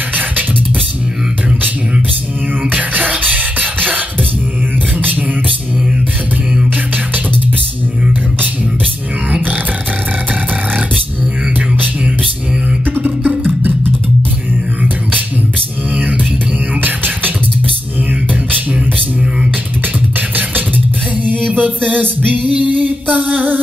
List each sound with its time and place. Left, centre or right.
2.7 s music: right
3.2 s beatboxing: right
13.4 s music: right
16.8 s music: right
21.5 s music: right